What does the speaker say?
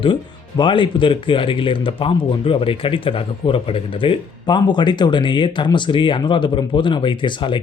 வாழைப்புதருக்கு அருகில் இருந்த பாம்பு ஒன்று அவரை கடித்ததாக கூறப்படுகின்றது. பாம்பு கடித்தவுடனேயே தர்மஸ்ரீ அனுராதபுரம் போதனா வைத்தியசாலை.